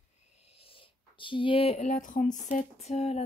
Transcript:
Qui est la 37, la